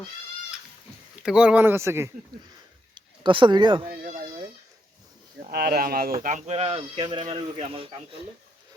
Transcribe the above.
তো গল্প করছে কি করছ ভিডিও? আরে আমাগো কাম করা ক্যামেরাম্যান কি আমাকে কাম করলো।